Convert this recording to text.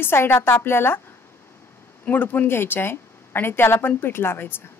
Side आता आपल्याला मुडपून घ्यायची आहे आणि त्याला पण पीठ लावायचं.